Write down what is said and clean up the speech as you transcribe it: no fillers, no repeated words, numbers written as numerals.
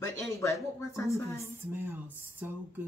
But anyway, what was I saying? This smells so good.